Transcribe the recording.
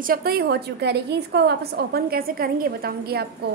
Switch off तो ये हो चुका है, लेकिन इसको वापस ओपन कैसे करेंगे बताऊंगी आपको।